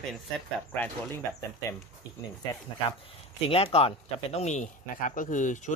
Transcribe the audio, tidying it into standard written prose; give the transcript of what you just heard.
เป็นเซตแบบ Grand Touring แบบเต็มๆ อีก 1 เซตนะครับ สิ่งแรกก่อนจะเป็นต้องมีนะครับ ก็คือชุด